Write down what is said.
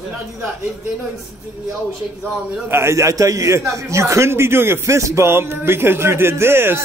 When I do that, they know instantly, oh, shake his arm, you know? I tell you, you couldn't be doing a fist bump because you did this.